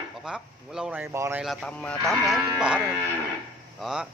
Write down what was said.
Bò Pháp, lô này bò này là tầm 8 tháng 9 bò hết rồi. Đó.